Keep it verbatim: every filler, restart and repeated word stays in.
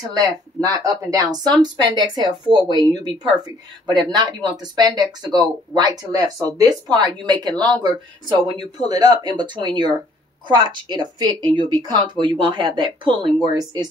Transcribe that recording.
To left, not up and down. Some spandex have four-way and you'll be perfect. But if not, you want the spandex to go right to left. So this part, you make it longer so when you pull it up in between your crotch, it'll fit and you'll be comfortable. You won't have that pulling where it's, it's